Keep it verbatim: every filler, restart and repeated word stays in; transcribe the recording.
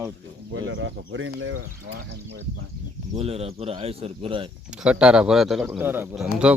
Bolero આખો ભરીને લેવા વાહન મોય પાંચ. બોલેરા ભરાય, આઈસર ભરાય. ખટારા ભરાય તો ખટારા ભરાય. ધંધો.